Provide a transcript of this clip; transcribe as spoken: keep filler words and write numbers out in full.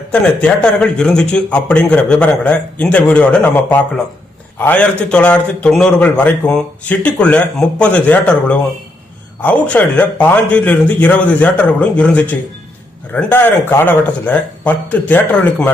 எத்தனை தியேட்டர்கள் இருந்துச்சு அப்படிங்கிற விவரங்களை இந்த வீடியோட நம்ம பார்க்கலாம். ஆயிரத்தி தொள்ளாயிரத்தி தொண்ணூறுகள் வரைக்கும் சிட்டிக்குள்ள முப்பது தியேட்டர்களும் அவுட் சைடில் பாஞ்சிலிருந்து இருபது தியேட்டர்களும் இருந்துச்சு. ரெண்டாயிரம் காலகட்டத்தில் பத்து தியேட்டர்களுக்கு மேல.